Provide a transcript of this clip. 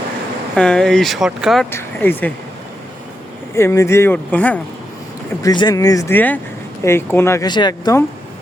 এই শর্টকাট, এই যে এমনি দিয়েই উঠবো। হ্যাঁ, ব্রিজের নিচ দিয়ে এই কোনা ঘেসে একদম।